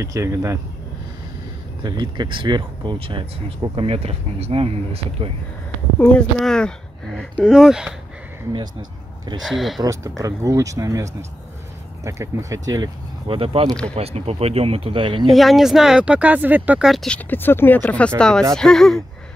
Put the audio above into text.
Видать. Это вид как сверху получается. Ну, сколько метров, мы не знаем, над высотой. Не знаю. Вот. Ну, местность красивая, просто прогулочная местность. Так как мы хотели к водопаду попасть, но попадем мы туда или нет. Я не знаю, показывает по карте, что 500 метров осталось.